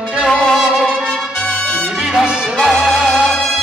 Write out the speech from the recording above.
Que hoy mi vida se va.